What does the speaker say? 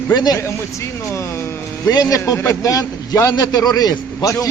Ви емоційно Ви не компетент, я не терорист. Вас Чому?